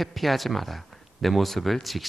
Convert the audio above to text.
회피하지 마라. 내 모습을.